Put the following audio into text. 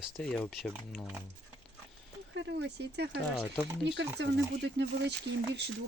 Я взагалі, ну. Ну, хороші, і це хороші. Та вони всі Мені кажеться, вони хороші. будуть невеличкі, їм більше 2.